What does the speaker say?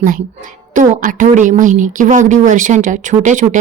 नाही. तो आठवडे, महिने किंवा अगदी वर्षांच्या छोट्या छोट्या.